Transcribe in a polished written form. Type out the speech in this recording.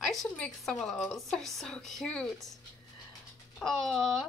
I should make some of those. They're so cute. Aw.